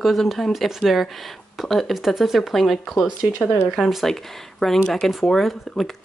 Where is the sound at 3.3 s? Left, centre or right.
Left.